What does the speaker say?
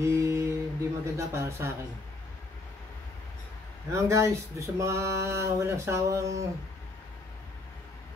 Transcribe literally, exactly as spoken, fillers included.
Hindi, hindi maganda para sa akin. Ayan guys, doon sa mga walang sawang.